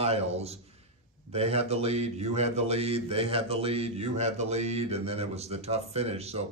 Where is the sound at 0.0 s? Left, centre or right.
Centre.